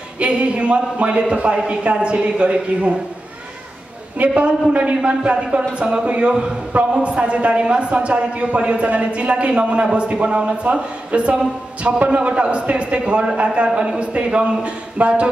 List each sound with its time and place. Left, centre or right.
0.2 s a man's voice: right
4.2 s a man's voice: right